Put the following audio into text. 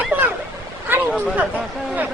নয়, হয়নি হবে।